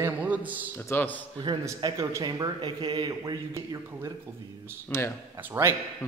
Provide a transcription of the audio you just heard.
Damn Woods. It's us. We're here in this echo chamber, aka where you get your political views. Yeah. That's right.